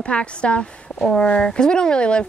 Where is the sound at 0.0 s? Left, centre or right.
Left.